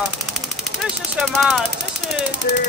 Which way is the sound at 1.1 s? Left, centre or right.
Centre.